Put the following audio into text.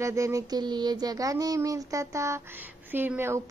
देने के लिए जगह नहीं मिलता था। फिर मैं ऊपर।